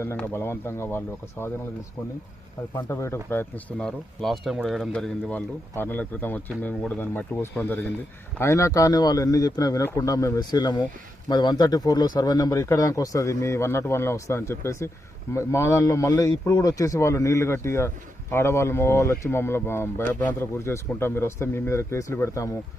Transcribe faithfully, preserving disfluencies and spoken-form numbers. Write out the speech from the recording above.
విధంగా బలవంతంగా వాళ్ళు ఒక సాధనలు తీసుకొని అది పంట వేయటకు ప్రయత్నిస్తున్నారు. లాస్ట్ టైం కూడా వేయడం జరిగింది. వాళ్ళు ఆరు నెలల క్రితం వచ్చి మేము కూడా దాన్ని మట్టి పోసుకోవడం జరిగింది. అయినా కానీ వాళ్ళు ఎన్ని చెప్పినా వినకుండా మేము ఎస్సీలము, మరి వన్ థర్టీ ఫోర్లో సర్వే నెంబర్ ఇక్కడ దాకా వస్తుంది, మీ వన్ not వన్లో వస్తుంది అని చెప్పేసి మ- మా దానిలో మళ్ళీ ఇప్పుడు కూడా వచ్చేసి వాళ్ళు నీళ్లు కట్టి ఆడవాళ్ళు మగవాళ్ళు వచ్చి మమ్మల్ని భ- భయభ్రాంతులకు గురి చేసుకుంటా, మీరు వస్తే మీ మీద కేసులు పెడతాము.